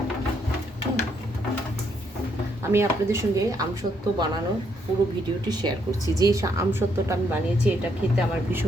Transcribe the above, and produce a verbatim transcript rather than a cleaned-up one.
আমি আপনাদের সঙ্গে আমসত্ত্ব বানানোর পুরো ভিডিওটি শেয়ার করছি। যে আমসত্ত্বটা আমি বানিয়েছি এটা খেতে আমার ভীষণ।